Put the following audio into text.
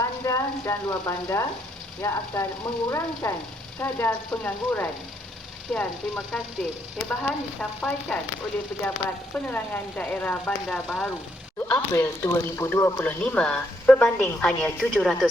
Bandar dan luar bandar yang akan mengurangkan kadar pengangguran. Sekian, terima kasih. Hebahan disampaikan oleh Pejabat Penerangan Daerah Bandar Baharu. April 2025 berbanding hanya 700.